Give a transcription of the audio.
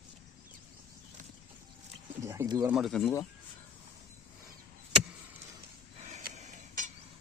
இது வர மாட்டேங்குது.